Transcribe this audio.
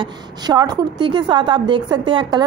Short kurti के साथ आप देख सकते हैं कलर।